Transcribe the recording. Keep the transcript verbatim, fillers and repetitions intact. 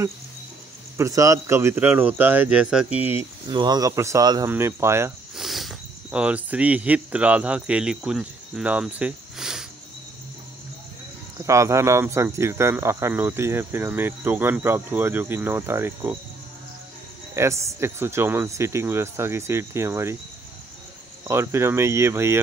प्रसाद का वितरण होता है, जैसा कि वहाँ का प्रसाद हमने पाया। और श्री हित राधा केली कुंज नाम से राधा नाम संकीर्तन अखंड होती है। फिर हमें टोकन प्राप्त हुआ जो कि नौ तारीख को एस एक सौ चौवन सीटिंग व्यवस्था की सीट थी हमारी। और फिर हमें ये भैया।